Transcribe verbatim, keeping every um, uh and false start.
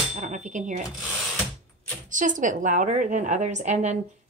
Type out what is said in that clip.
I don't know if you can hear it. It's just a bit louder than others. And then